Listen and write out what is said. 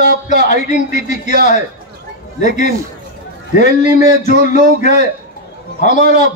आपका आइडेंटिटी क्या है, लेकिन दिल्ली में जो लोग हैं, हमारा।